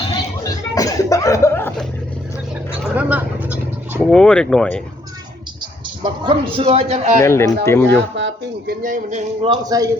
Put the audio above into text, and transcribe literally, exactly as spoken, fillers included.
นั่นน่ะ โอ้เด็กหน่อย บักคนเสือจัง เล่นเหรียญเต็มอยู่ ปลาปิ้งเป็นไงมันยังร้องใส่